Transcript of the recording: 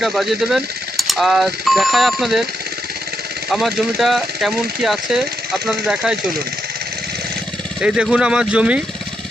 বাজিয়ে দেবেন। আর দেখায় আপনাদের আমার জমিটা কেমন কি আছে, আপনাদের দেখাই চলুন। এই দেখুন আমার জমি।